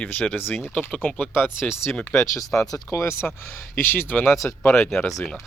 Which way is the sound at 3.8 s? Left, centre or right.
Left.